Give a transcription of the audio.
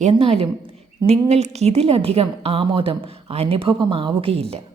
എന്നാലും നിങ്ങൾക്കിതിലധികം ആമോദം അനുഭവമാവുകയില്ല.